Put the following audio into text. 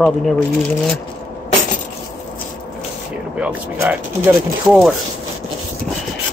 Probably never use in there. Okay, what else we got? We got a controller.